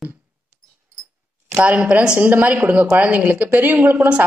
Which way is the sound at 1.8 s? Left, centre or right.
Centre.